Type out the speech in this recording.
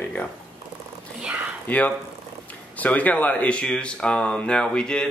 There you go. Yeah. Yep. So he's got a lot of issues. Now we did.